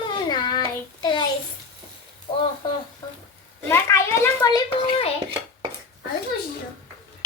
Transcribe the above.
ഇട്ട് ഗൈസ്. ഓഹോ, നമ്മളെ കൈവെല്ലാം പൊള്ളി പോവേ, അത് സൂക്ഷിച്ചു.